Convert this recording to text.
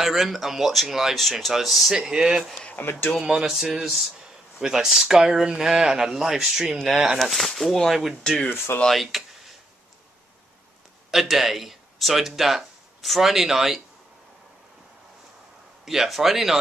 Skyrim and watching live streams. So I'd sit here and my dual monitors with like Skyrim there and a live stream there, and that's all I would do for like a day. So I did that Friday night. Yeah, Friday night.